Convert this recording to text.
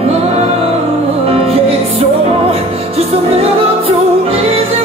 Yeah, it's all just a little too easy.